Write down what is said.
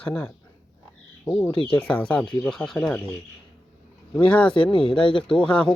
ขนาด โอ้ ถืกจัก 20 30 แล้วคักขนาดนี้ มี 5 เซนนี่ ได้จักโต ห้าหก